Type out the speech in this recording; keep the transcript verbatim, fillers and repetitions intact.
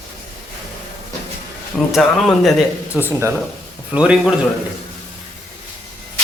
చాలామంది అదే చూస్తుంటాను. ఫ్లోరింగ్ కూడా చూడండి.